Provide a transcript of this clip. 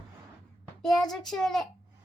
Birazcık şöyle.